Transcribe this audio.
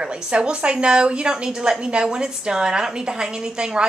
So we'll say, no, you don't need to let me know when it's done. I don't need to hang anything right